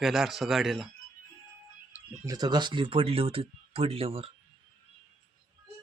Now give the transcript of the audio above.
गेला आरसा गाडीला. तर घसली पडली होती पडल्यावर.